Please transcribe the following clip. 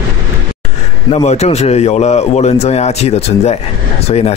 那么正是有了涡轮增压器的存在，所以呢。